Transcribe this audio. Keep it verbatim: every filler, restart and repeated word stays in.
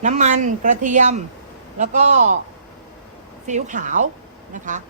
น้ำมันกระเทียม แล้วก็ ซีอิ๊วขาวนะคะ